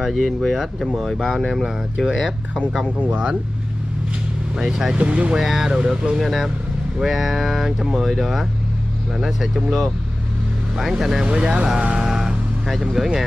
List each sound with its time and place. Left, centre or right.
0.0 s speech: centre
1.5 s speech: centre
3.0 s speech: right
4.6 s speech: centre
4.9 s speech: right
5.3 s speech: centre
5.7 s speech: centre
6.1 s speech: centre
10.8 s speech: centre
12.6 s speech: centre